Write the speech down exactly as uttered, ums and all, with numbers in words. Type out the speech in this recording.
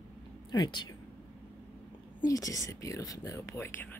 Aren't you? You're just a beautiful little boy cat.